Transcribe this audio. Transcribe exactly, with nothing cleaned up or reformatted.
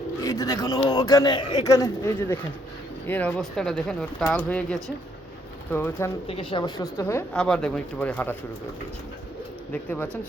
এই যে দেখুন, ও ওখানে এখানে, এই যে দেখেন এর অবস্থাটা দেখেন, ওর টাল হয়ে গেছে। তো ওইখান থেকে সে আবার সুস্থ হয়ে আবার দেখুন একটু পরে হাঁটা শুরু করে দিয়েছে, দেখতে পাচ্ছেন।